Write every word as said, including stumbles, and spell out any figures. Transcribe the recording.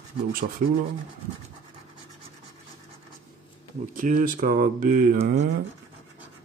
Ben, où ça fait où là? Ok, scarabée, hein.